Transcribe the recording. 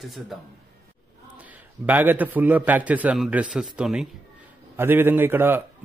చేసేద్దాం. బ్యాగ్ అయితే ఫుల్గా ప్యాక్ చేశాను డ్రెస్సెస్తోని. అదేవిధంగా ఇక్కడ.